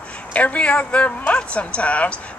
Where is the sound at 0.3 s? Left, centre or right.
Left.